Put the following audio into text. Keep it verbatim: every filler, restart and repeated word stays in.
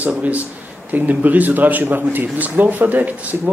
הברית, קעגן דעם ברית וואס דער אייבערשטער האט געמאכט מיט אידן, דאס איז געווארן פארדעקט, עס איז געווארן.